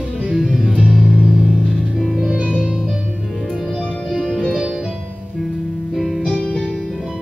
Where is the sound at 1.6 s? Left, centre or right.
Centre.